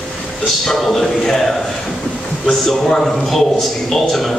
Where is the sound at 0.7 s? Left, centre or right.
Centre.